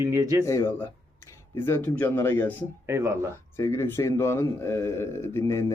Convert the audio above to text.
Dinleyeceğiz. Eyvallah. Bizden tüm canlara gelsin. Eyvallah. Sevgili Hüseyin Doğan'ın dinleyenler.